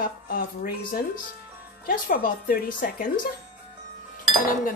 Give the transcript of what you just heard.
Cup of raisins, just for about 30 seconds. And I'm going